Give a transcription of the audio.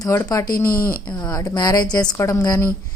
Third పార్టీని అటు marriage చేసుకోవడం కానీ.